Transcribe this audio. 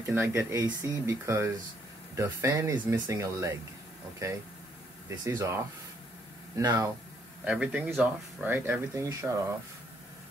Cannot get AC because the fan is missing a leg. Okay, this is off. Now everything is off, right? Everything is shut off.